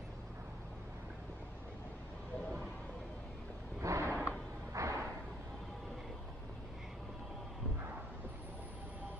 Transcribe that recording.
(no speech)